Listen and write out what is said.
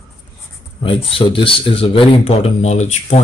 Right, so this is a very important knowledge point.